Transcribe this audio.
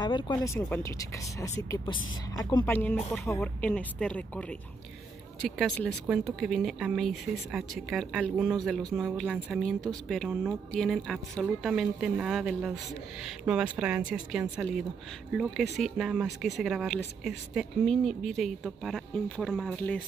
A ver cuáles encuentro, chicas. Así que pues acompáñenme por favor en este recorrido. Chicas, les cuento que vine a Macy's a checar algunos de los nuevos lanzamientos, pero no tienen absolutamente nada de las nuevas fragancias que han salido. Lo que sí, nada más quise grabarles este mini videito para informarles.